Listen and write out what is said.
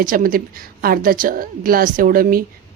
याच्यामध्ये अर्धा ग्लास एवढं मी.